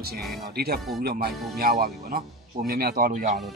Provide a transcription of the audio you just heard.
ရှင်တော့ဒီထက်ပိုပြီးတော့မိုင်ပိုများသွားပြီပေါ့နော်။ပိုများများသွားလို့ရအောင်လို့။